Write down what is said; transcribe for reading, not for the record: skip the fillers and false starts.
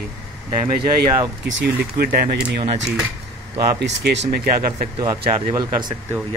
Damage है या किसी लिक्विड डैमेज नहीं होना चाहिए। तो आप इस केस में क्या कर सकते हो, आप चार्जेबल कर सकते हो।